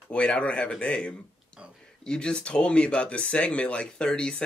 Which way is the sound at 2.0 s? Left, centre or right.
Centre.